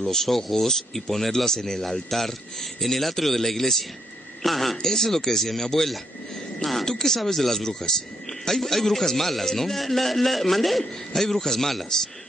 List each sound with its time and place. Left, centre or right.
0.0 s a woman's voice: centre